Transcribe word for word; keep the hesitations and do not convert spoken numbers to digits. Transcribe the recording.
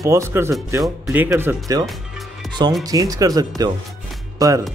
Pause कर सकते हो, प्ले कर सकते हो, सॉन्ग चेंज कर सकते हो, पर।